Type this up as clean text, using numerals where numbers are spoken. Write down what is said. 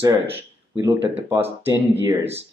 Research, we looked at the past 10 years.